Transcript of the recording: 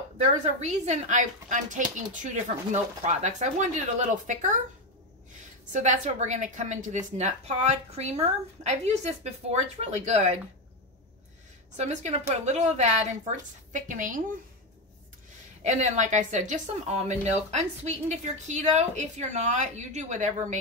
There's a reason I'm taking two different milk products. I wanted it a little thicker. So that's where we're going to come into this Nutpods creamer. I've used this before. It's really good. So I'm just going to put a little of that in for its thickening. And then, like I said, just some almond milk. Unsweetened if you're keto. If you're not, you do whatever